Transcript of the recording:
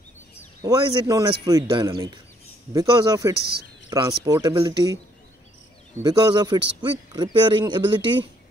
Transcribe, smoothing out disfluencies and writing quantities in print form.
Why is it known as fluid dynamic? Because of its transportability, because of its quick repairing ability,